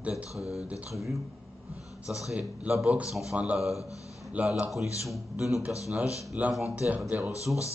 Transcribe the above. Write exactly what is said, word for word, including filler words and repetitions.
d'être, euh, d'être vu. Ça serait la box, enfin la, la, la collection de nos personnages, l'inventaire des ressources.